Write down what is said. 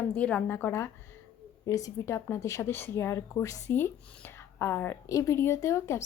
দিয়ে রান্না করা রেসিপিটা আপনাদের সাথে শেয়ার করছি। আর এই ভিডিওতেও।